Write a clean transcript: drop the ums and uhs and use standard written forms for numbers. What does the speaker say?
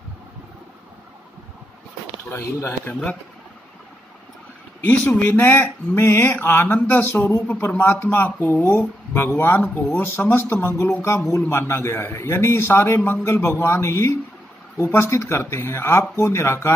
थोड़ा हिल रहा है कैमरा। इस विनय में आनंद स्वरूप परमात्मा को, भगवान को समस्त मंगलों का मूल माना गया है। यानी सारे मंगल भगवान ही उपस्थित करते हैं। आपको निराकार।